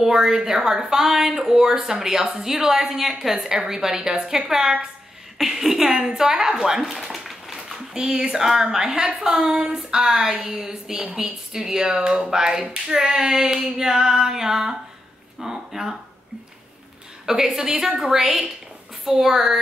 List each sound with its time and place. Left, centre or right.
0.0 s a woman's voice: centre
7.1 s a sound: centre
7.9 s a woman's voice: centre
17.6 s a woman's voice: centre